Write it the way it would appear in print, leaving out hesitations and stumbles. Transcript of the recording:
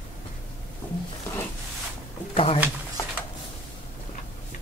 Darn.